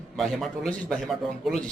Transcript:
বা হেমাটোলজিস্ট বা হেমাটো অনকোলজিস্ট।